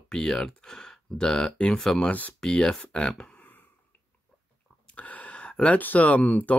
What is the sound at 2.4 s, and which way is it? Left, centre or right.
Speech, centre.